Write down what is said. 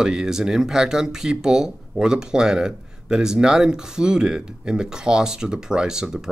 Is an impact on people or the planet that is not included in the cost or the price of the